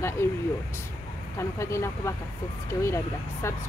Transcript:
Eriot. Kano kagenda kuba kasofu, teweerabira.